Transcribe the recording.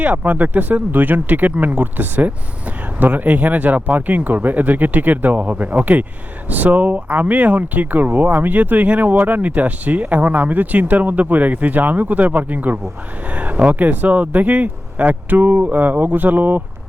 আপনারা দেখতেছেন দুইজন টিকিট ম্যান ঘুরতেছে। ধরেন এইখানে যারা পার্কিং করবে এদেরকে টিকিট দেওয়া হবে। ওকে, সো আমি এখন কি করব, আমি যেহেতু এখানে অর্ডার নিতে আসছি, এখন আমি তো চিন্তার মধ্যে পড়ে গেছি যে আমি কোথায় পার্কিং করব। ওকে, সো দেখি একটু অগুছালো।